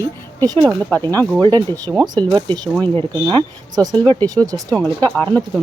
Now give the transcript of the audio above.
டிஷ்யூவில் வந்து பார்த்தீங்கன்னா golden டிஷ்யூவும் silver டிஷ்யூவும் இங்கே இருக்குங்க. So silver tissue just உங்களுக்கு 600.